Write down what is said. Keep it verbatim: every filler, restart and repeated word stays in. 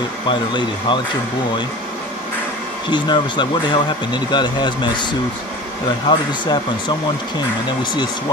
Fighter lady, holla at your boy. She's nervous, like, what the hell happened? Then they got a hazmat suit. They're like, how did this happen? Someone came, and then we see a SWAT.